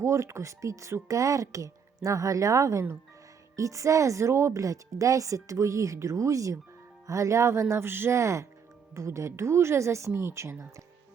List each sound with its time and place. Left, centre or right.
0.0 s speech: right